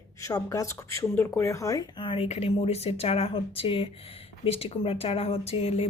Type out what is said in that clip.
সব গাছ খুব সুন্দর করে হয়। আর এখানে মরিচের চারা হচ্ছে, মিষ্টি কুমড়ার চারা হচ্ছে, লেবু।